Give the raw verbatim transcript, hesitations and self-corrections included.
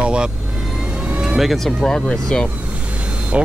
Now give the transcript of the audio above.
All up, making some progress. So.